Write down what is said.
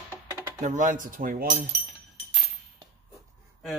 Never mind, it's a 21.